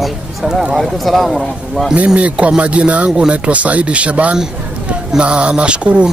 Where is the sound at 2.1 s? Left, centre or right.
Right.